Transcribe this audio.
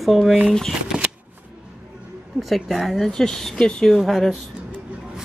Full range, things like that. And it just gives you how to.